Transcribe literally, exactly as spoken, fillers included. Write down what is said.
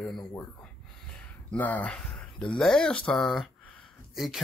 In the world. Now, the last time it came.